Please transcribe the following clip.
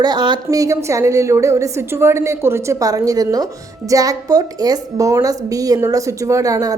ആത്മീകം ചാനലിലൂടെ ഒരു സ്വിച്ച് വേർഡിനെ കുറിച്ച് പറഞ്ഞിരുന്നു. Jackpot S bonus B എന്നുള്ള സ്വിച്ച് വേർഡാണ്.